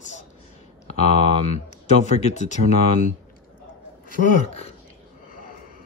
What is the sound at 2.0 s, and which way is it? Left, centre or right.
Speech, left.